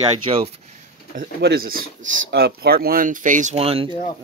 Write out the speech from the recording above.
Joe. What is this? Part one, phase one? Yeah.